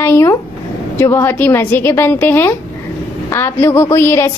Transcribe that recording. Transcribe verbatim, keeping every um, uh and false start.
आई हूँ जो बहुत ही मज़े के बनते हैं। आप लोगों को ये रेसिपी।